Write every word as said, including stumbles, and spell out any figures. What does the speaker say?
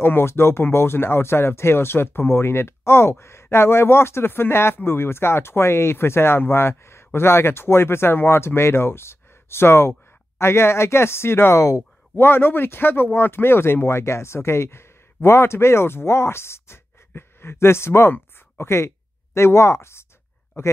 Almost no promotion outside of Taylor Swift promoting it. Oh, now I watched the FNAF movie, which got a twenty-eight percent on, which got like a twenty percent on Rotten Tomatoes. So, I guess, I guess, you know, well, nobody cares about Rotten Tomatoes anymore, I guess, okay? Rotten Tomatoes lost this month, okay? They lost. Okay?